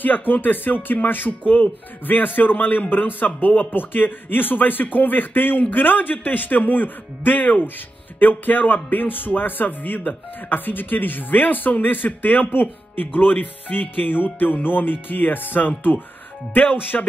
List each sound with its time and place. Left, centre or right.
0.0 s speech: left